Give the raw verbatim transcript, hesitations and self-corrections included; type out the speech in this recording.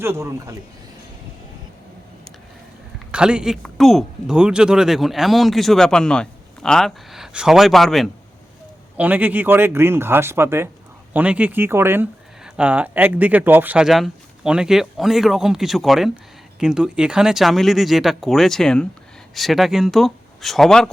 ধরুন, খালি খালি একটু ধৈর্য ধরে দেখুন, এমন কিছু ব্যাপার নয়, আর সবাই পারবেন। অনেকে কি করে গ্রিন ঘাস পাতে, অনেকে কি করেন একদিকে টব সাজান, অনেকে অনেক রকম কিছু করেন, কিন্তু এখানে চামেলিদি যেটা করেছেন সেটা কিন্তু সবার।